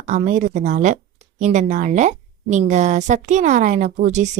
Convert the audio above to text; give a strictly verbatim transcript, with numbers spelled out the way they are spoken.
அமைகிறதுனால இந்த நாளில் நீங்கள் சத்யநாராயண பூஜை.